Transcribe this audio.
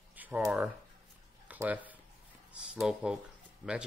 Char, Clef, Slowpoke, Magic.